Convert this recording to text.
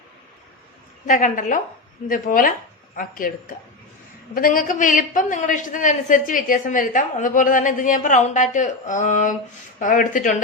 ഇതാ കണ്ടല്ലോ, ഇതുപോലെ ആക്കിയെടുക്കുക. അപ്പൊ നിങ്ങൾക്ക് വലിപ്പം നിങ്ങളുടെ ഇഷ്ടത്തിനനുസരിച്ച് വ്യത്യാസം വരുത്താം. അതുപോലെ തന്നെ ഇത് ഞാൻ ഇപ്പോൾ റൗണ്ടായിട്ട് എടുത്തിട്ടുണ്ട്.